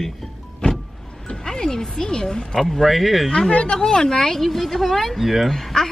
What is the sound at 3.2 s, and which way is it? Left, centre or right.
Speech, left.